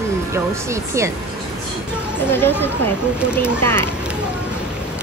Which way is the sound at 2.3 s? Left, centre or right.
Centre.